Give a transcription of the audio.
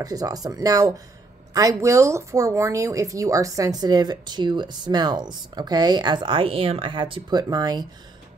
Is awesome. Now, I will forewarn you if you are sensitive to smells, okay? As I am, I had to put my